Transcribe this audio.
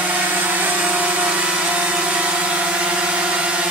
(no speech)